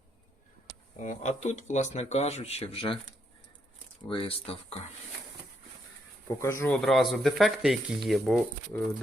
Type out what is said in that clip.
О, а тут, власне кажучи, вже виставка. Покажу одразу дефекти, які є, бо.